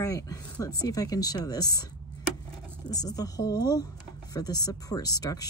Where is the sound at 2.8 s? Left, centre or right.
Centre.